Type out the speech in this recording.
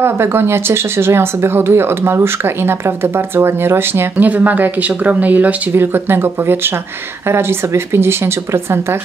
Begonia, cieszę się, że ją sobie hoduję od maluszka i naprawdę bardzo ładnie rośnie. Nie wymaga jakiejś ogromnej ilości wilgotnego powietrza, radzi sobie w 50%.